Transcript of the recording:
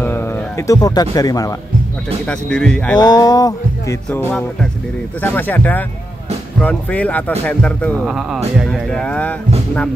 Ya. Itu produk dari mana, Pak? Produk kita sendiri. Oh, gitu. Semua produk sendiri. Terus masih ada front fill atau center tuh. Oh, iya. Ada 6.